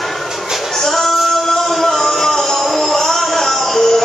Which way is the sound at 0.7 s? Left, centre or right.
Centre.